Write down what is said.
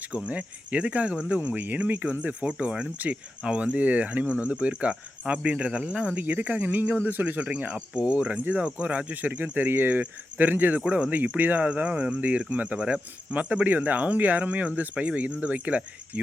வச்சுக்கோங்க. எதுக்காக வந்து உங்கள் எனிமிக்கு வந்து ஃபோட்டோ அனுப்பிச்சு அவள் வந்து ஹனிமூன் வந்து போயிருக்கா அப்படின்றதெல்லாம் வந்து எதுக்காக நீங்கள் வந்து சொல்கிறீங்க? அப்போது ரஞ்சிதாவுக்கும் ராஜேஸ்வரிக்கும் தெரிஞ்சது கூட வந்து இப்படி தான் வந்து இருக்குமே தவிர மற்றபடி வந்து அவங்க யாருமே வந்து ஸ்பை வந்து வைக்கல.